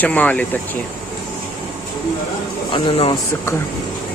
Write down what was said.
Малі такі. Ананасики.